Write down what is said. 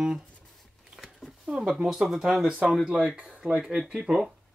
But most of the time they sounded like 8 people.